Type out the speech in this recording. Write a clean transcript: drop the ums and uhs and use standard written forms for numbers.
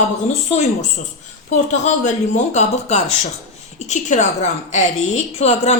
Qabığını soymursunuz. Portağal və limon qabıq qarışıq. 2 kiloqram ərik, kiloqram.